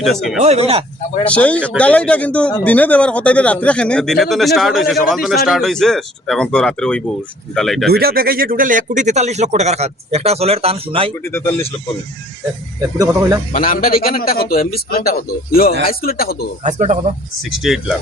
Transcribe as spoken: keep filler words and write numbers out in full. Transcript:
Scheme. সেই ডালাইটা কিন্তু দিনে দেওয়ার কথা, এটা রাত্রে খেনে। দিনে তো স্টার্ট হয়েছে, সকাল তো স্টার্ট হয়েছে, এখন তো রাত্রে ওই ডালাইটা। দুইটা প্যাকেজে টোটাল এক কোটি তেতাল্লিশ লক্ষ টাকার কাজ। একটা চলের তান শুনাই। কোটি তেতাল্লিশ লক্ষ। এক কোটি কত কইলা? মানে আমরা এখানেরটা কত, এমবি স্কুলেরটা কত, ইয়ো হাই স্কুলেরটা কত? হাই স্কুলটা কত? Sixty eight lakh.